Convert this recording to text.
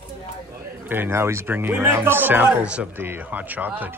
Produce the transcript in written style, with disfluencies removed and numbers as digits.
Okay, now he's bringing around samples of the hot chocolate.